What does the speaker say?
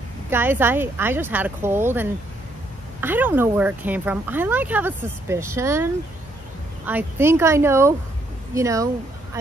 Guys, I just had a cold and I don't know where it came from. I like have a suspicion. I think I know, you know,